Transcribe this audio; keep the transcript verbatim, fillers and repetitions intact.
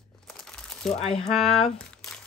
So I have.